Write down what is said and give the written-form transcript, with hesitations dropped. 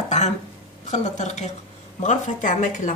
طعام مخلط رقيق، مغرفه تاع ماكله.